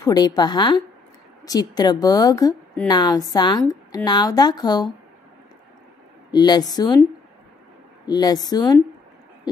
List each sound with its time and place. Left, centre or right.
0.0 s a woman's voice: centre
6.3 s a woman's voice: centre
8.1 s a woman's voice: centre